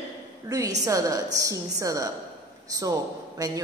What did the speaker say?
绿色的、青色的。So when you